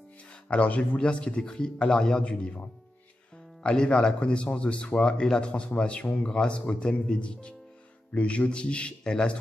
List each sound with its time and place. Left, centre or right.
0.3 s speech: left
3.6 s speech: centre